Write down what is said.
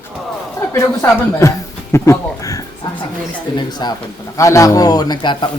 Ano, pinag-usapan ba yan? Opo. Sa music ministry. Pinag-usapan pala. Kala ko nagkataon.